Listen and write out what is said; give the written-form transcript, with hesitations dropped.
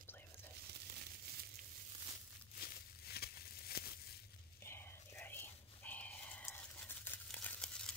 Play with it. And you ready? And.